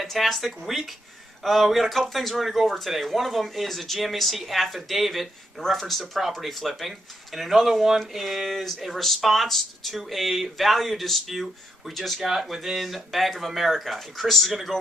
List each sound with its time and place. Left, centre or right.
0.0 s speech: centre
12.2 s speech: centre